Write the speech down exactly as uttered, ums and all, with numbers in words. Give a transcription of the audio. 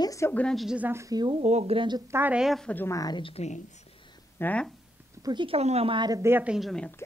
Esse é o grande desafio ou a grande tarefa de uma área de clientes, né? Por que que ela não é uma área de atendimento?